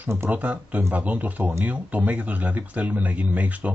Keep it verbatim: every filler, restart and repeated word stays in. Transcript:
Πρώτα το εμβαδόν του ορθογωνίου, το μέγεθος δηλαδή που θέλουμε να γίνει μέγιστο.